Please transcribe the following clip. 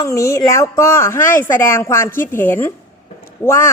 องนี้แล้วก็ให้แสดงความคิดเห็น ว่า